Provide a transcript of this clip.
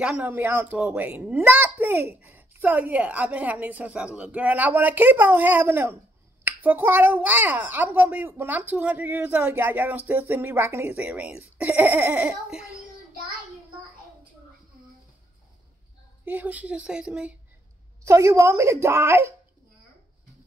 Y'all know me, I don't throw away nothing. So yeah, I've been having these since I was a little girl, and I want to keep on having them for quite a while. I'm going to be, when I'm 200 years old, y'all going to still see me rocking these earrings. So when you die, you're not able to have. Yeah, what she just said to me? So you want me to die? Yeah.